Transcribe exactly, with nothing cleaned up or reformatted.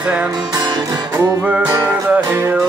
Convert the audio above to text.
Over the hill.